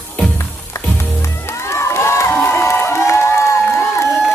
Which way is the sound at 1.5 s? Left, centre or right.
Left.